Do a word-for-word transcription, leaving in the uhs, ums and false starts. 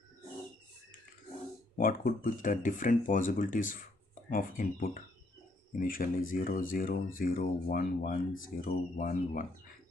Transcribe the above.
What could be the different possibilities of input? Initially zero zero zero one one zero one one.